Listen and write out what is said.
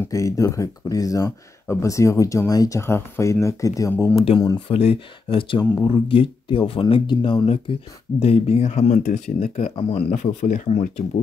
Koy door rek président Bassirou Diomaye Diakhar Faye nag démb mu demoon fële ca Mbour géej teew fa nag ginnaaw nag day bi nga xamante ne si nag amoon na fa fële xamul ci Mbour.